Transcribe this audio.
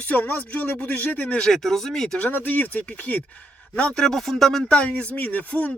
Все, в нас бджоли будуть жити, не жити, розумієте? Вже надоїв цей підхід. Нам треба фундаментальні зміни.